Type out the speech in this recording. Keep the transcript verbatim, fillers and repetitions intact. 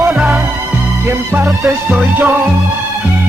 Quien parte soy yo.